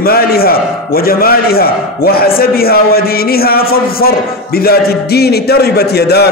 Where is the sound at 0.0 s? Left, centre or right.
Left.